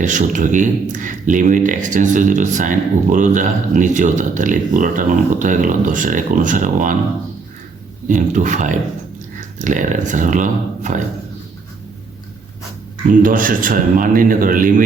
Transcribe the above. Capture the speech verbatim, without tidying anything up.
এর সূত্র কি? Limit x tends to zero sine, উপরেও যা নিচেও তা। তাহলে এই পুরোটার মান কত হয়ে গেল? দশের এক অনুসারে one into five. তাহলে এর অ্যান্সার হলো ফাইভ। দশের ছয়, মান নির্ণয় করে লিমিট।